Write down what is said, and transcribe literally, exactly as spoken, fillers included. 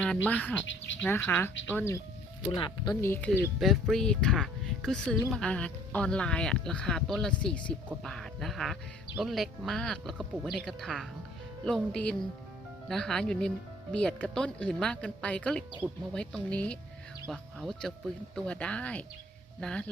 านมากนะคะ ต้นกุหลาบต้นนี้คือเบฟรี่ค่ะ คือซื้อมาออนไลน์อะราคาต้นละ สี่สิบ กว่าบาทนะคะ ต้นเล็กมากแล้วก็ปลูกไว้ในกระถาง ลงดิน นะคะ อยู่ในเบียดกับต้นอื่นมากเกินไปก็เลยขุดมาไว้ตรงนี้ ว่าเขาจะฟื้นตัวได้ นะ